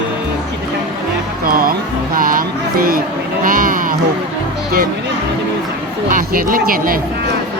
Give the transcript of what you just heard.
กิจกรรมวันนี้ครับ 2 3 4 5 6 7 อ่ะเขียนเลข7เลย